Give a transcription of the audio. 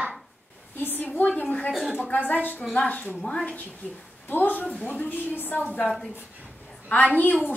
И сегодня мы хотим показать, что наши мальчики тоже будущие солдаты. Они уже.